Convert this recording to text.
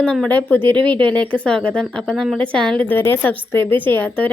നമ്മുടെ പുതിയൊരു വീഡിയോയിലേക്ക് സ്വാഗതം. അപ്പോൾ നമ്മുടെ ചാനൽ ഇതുവരെ സബ്സ്ക്രൈബ് ചെയ്യാത്തവർ.